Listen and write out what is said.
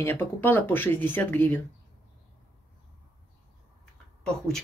Покупала по 60 гривен. Пахучка.